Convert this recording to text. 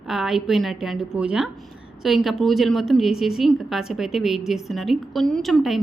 అయిపోయినట్టే అండి పూజ. సో ఇంకా పూజలు మొత్తం చేసేసి ఇంకా కాసేపు అయితే వెయిట్ చేస్తున్నారు. ఇంకా కొంచెం టైం.